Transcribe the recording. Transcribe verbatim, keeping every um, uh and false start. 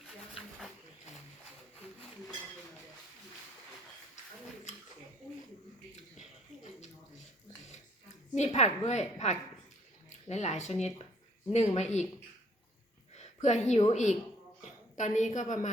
มีผักด้วยผักหลาย ๆ ชนิดนึ่งมาอีก เพื่อหิวอีก ตอนนี้ก็ประมาณ